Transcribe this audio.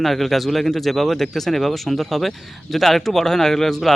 নারকেল গাছগুলো কিন্তু যেভাবে দেখতেছেন এভাবে সুন্দর হবে। যদি আরেকটু বড় হয় নারকেল গাছগুলো।